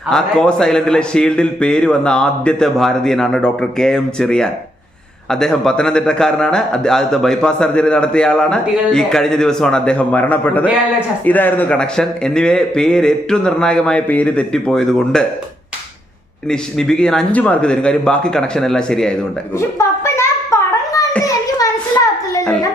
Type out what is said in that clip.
ആ കോസ് ഐലൻഡിലെ ഷീൽഡിൽ പേര് വന്ന ആദ്യത്തെ ഭാരതീയനാണ് doctor KM Cherian. അദ്ദേഹം പത്തനംതിട്ടക്കാരനാണ്. ആദ്യത്തെ ബൈപ്പാസ് സർജറി നടത്തിയ ആളാണ്. ഈ കഴിഞ്ഞ ദിവസമാണ് അദ്ദേഹം മരണപ്പെട്ടത്. ഇതായിരുന്നു കണക്ഷൻ. എന്നിവയെ പേര് ഏറ്റവും നിർണായകമായ പേര് തെറ്റിപ്പോയത് കൊണ്ട് നിബിക്ക് ഞാൻ 5 മാർക്ക് തരും. കാര്യം ബാക്കി കണക്ഷൻ എല്ലാം ശരിയായതുകൊണ്ട്. പക്ഷെ പപ്പ, ഞാൻ പടം കണ്ട് എനിക്ക് മനസ്സിലാകത്തില്ലല്ലോ. ഞാൻ.